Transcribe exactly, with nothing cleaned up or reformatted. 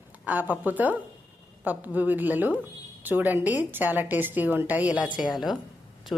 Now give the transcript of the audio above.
ఆ పప్పుతో పప్పు బిళ్ళలు చూడండి, చాలా టేస్టీగా ఉంటాయి. ఎలా చేయాలో.